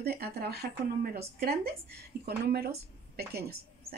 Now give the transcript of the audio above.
A trabajar con números grandes y con números pequeños.